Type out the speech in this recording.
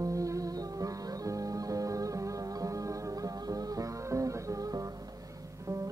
(no speech)